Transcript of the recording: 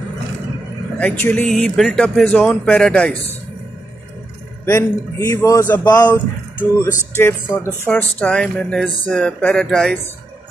Actually, he built up his own paradise. When he was about to step for the first time in his paradise,